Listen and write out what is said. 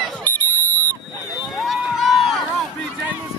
All right, BJ, let's